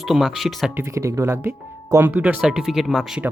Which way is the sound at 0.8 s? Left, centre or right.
Right.